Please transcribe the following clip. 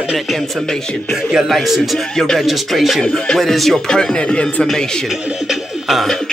Pertinent information, your license, your registration. What is your pertinent information?